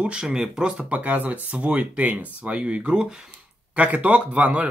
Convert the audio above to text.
Лучшими, просто показывать свой теннис, свою игру. Как итог, 2-0.